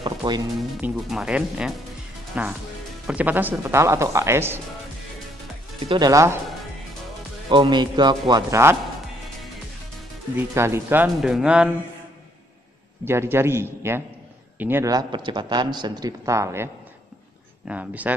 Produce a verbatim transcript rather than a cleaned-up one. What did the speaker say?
PowerPoint minggu kemarin ya. Nah, percepatan sentripetal atau A S itu adalah omega kuadrat dikalikan dengan jari-jari ya. Ini adalah percepatan sentripetal ya. Nah, bisa